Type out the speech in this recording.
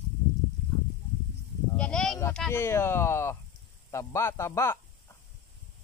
Galing, Malaki oh. Taba, taba.